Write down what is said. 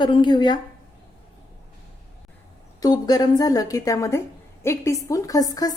करून घेऊया. तूप गरम झालं की त्यामध्ये 1 टीस्पून खसखस.